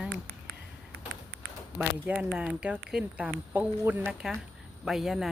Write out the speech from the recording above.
ง ใบย่านางก็ขึ้นตามปูนนะคะ ใบย่านาง